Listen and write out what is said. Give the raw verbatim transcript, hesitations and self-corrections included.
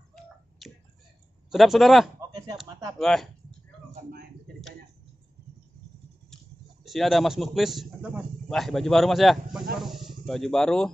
Sedap saudara. Oke siap, mantap. Wah. Bukan main ceritanya. Di sini ada Mas Muklis. Mantap, Mas. Wah, baju baru Mas ya. Baju baru. Baju baru.